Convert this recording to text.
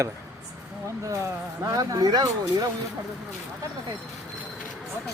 ಒಂದು. ನೀರಾಗ. ಮಾತಾಡ್ಬೇಕಾಯ್ತು.